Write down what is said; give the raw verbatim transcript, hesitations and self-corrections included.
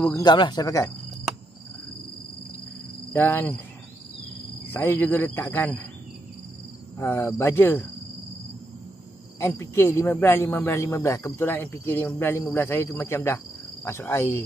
Dua genggam lah saya pakai. Dan saya juga letakkan uh, baja N P K lima belas lima belas lima belas. Kebetulan N P K lima belas lima belas saya tu macam dah masuk air.